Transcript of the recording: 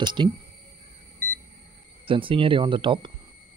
Testing. Sensing area on the top.